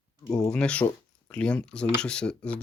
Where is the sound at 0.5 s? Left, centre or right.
Left.